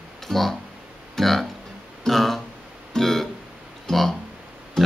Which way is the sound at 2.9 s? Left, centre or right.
Centre.